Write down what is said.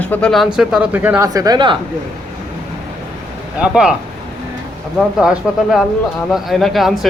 হাসপাতালে আনছে, তারা তো এখানে আছে, তাই না? আপা, আপনারা তো হাসপাতালে এনাকে আনছে।